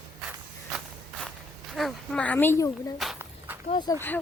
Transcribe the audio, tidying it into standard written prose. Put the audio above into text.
อ้าวหมาไม่อยู่นะ ก็สภาพ